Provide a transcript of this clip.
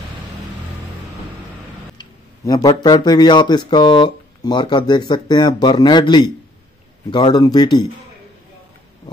यहाँ but pad पे भी आप इसका मार्का देख सकते हैं, बर्नेडली गार्डन बीटी।